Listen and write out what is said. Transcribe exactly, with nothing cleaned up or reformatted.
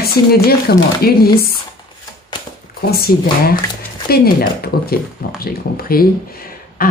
Merci de nous dire comment Ulysse considère Pénélope. Ok, bon, j'ai compris.